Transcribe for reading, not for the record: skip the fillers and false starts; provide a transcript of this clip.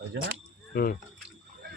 হয়েছে না? হুম।